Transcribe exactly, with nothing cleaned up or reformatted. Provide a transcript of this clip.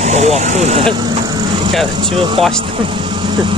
Ular. Короче, qochdim.